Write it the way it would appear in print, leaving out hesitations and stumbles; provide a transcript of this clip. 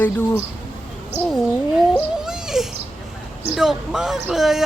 ดู โอ้ย ดกมากเลย